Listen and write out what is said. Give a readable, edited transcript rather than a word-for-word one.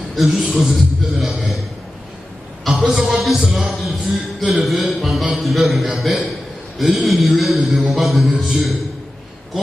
Et jusqu'aux extrémités de la terre. Après avoir dit cela, il fut élevé pendant qu'il le regardait, et une nuée le déroba de leurs yeux.